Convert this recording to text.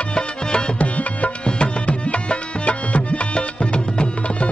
(no speech)